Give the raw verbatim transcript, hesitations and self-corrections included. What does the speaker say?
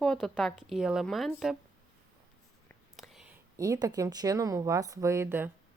Фото, так і елементи. І таким чином у вас вийде.